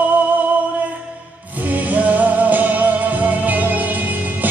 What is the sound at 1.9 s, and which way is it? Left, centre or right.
Music, right.